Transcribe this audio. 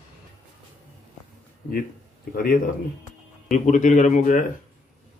ये दिखा दिया था आपने। ये पूरे तेल गर्म हो गया है।